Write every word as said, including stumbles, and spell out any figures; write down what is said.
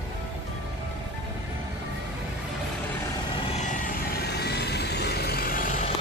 (no speech)